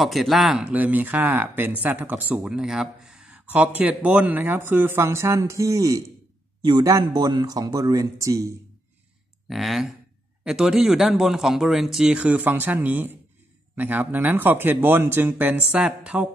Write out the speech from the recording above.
ขอบเขตล่างเลยมีค่าเป็น z เท่ากับ0นะครับ ขอบเขตบนนะครับคือฟังก์ชันที่ อยู่ด้านบนของบริเวณ g นะ ไอตัวที่อยู่ด้านบนของบริเวณ g คือฟังก์ชันนี้ นะครับ ดังนั้นขอบเขตบนจึงเป็น z เท่า